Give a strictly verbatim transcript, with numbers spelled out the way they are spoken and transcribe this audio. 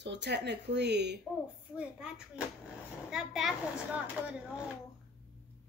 So technically... Oh, flip. Actually, that back one's not good at all.